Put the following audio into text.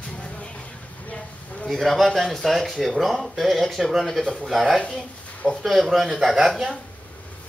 Η γραβάτα είναι στα 6 ευρώ, το 6 ευρώ είναι και το φουλαράκι, 8 ευρώ είναι τα γάντια.